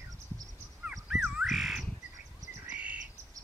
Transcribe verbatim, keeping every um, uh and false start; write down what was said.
(no speech)